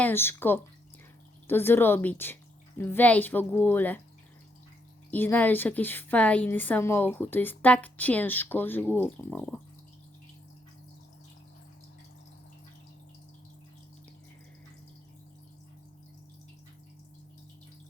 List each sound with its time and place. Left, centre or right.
0.0 s a woman's voice: centre
5.1 s a woman's voice: centre